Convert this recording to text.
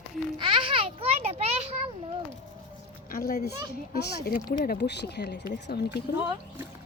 আহা, কয়টা পায়ে হারলো। আল্লাহ দিছে। ইস, এটা পুরাটা বসি খেয়াল আছে, দেখছো? অনেক কি করবো।